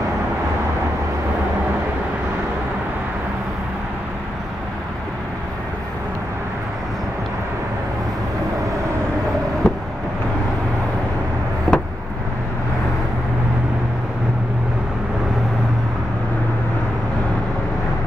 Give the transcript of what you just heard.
(no speech)